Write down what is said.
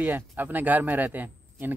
है, अपने घर में रहते हैं। इन।